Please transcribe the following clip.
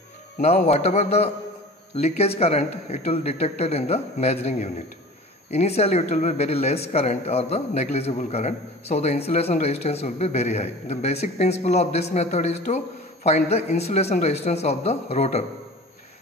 Now whatever the leakage current, it will detected in the measuring unit. Initially it will be very less current or the negligible current, so the insulation resistance will be very high. The basic principle of this method is to find the insulation resistance of the rotor.